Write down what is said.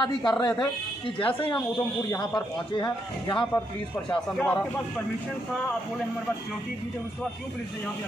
कर रहे थे कि जैसे ही हम उधमपुर यहाँ पर पहुँचे हैं, यहाँ पर पुलिस प्रशासन द्वारा आपके पास परमिशन था, आप बोले हमारे पास सिक्योरिटी थी, तो उसके बाद क्यों पुलिस ने यहाँ पे?